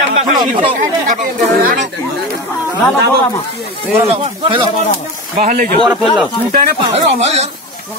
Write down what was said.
बाहर ले जाओ। छूटा ना पाओ।